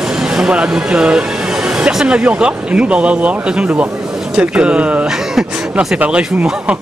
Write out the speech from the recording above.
Donc voilà, donc personne l'a vu encore et nous bah, on va avoir l'occasion de le voir. Quelle connerie. Non, c'est pas vrai, je vous mens.